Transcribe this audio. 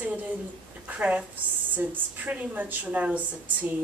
In crafts since pretty much when I was a teen.